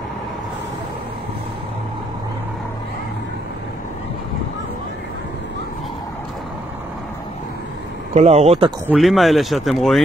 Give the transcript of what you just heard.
כל האורות הכחולים האלה שאתם רואים.